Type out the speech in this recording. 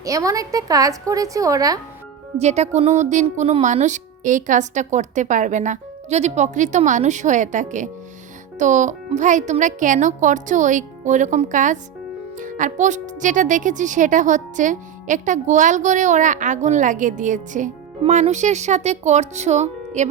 এমন একটা কাজ করেছে ওরা, যেটা কোনো দিন কোনো মানুষ এই কাজটা করতে পারবে না, যদি প্রকৃত মানুষ হয়ে থাকে। তো ভাই, তোমরা কেন করছো ওইরকম কাজ? আর পোস্ট যেটা দেখেছি সেটা হচ্ছে একটা গোয়াল ঘরে ওরা আগুন লাগিয়ে দিয়েছে। মানুষের সাথে করছো।